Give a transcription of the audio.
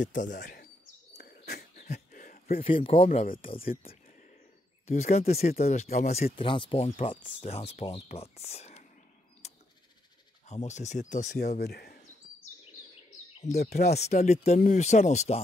Sitta där. Filmkamera vet du, han sitter. Du ska inte sitta där. Ja, man sitter hans barnplats. Det är hans barnplats. Han måste sitta och se över om det prasslar lite musar någonstans.